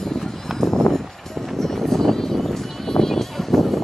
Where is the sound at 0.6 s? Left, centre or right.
Centre.